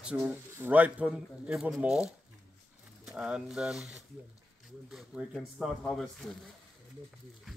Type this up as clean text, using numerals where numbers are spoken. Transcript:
To ripen even more, and then we can start harvesting.